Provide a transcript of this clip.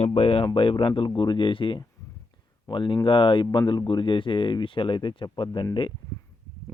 భయభ్రాంతులకు గురి చేసి వాళ్ళని ఇంకా ఇబ్బందులకు గురి చేసే విషయాలు అయితే చెప్పొద్దండి.